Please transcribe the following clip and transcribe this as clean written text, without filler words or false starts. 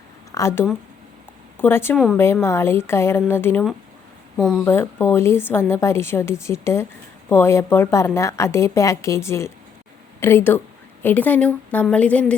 അതും കുറച്ചു മുമ്പേ മാളിൽ കയറുന്നതിനു മുമ്പ് പോലീസ് വന്ന് പരിശോധിച്ചിട്ട് പോയപ്പോൾ പറഞ്ഞ അതേ പാക്കേജിൽ. റിതു: എടി തനു, നമ്മളിത് എന്ത്.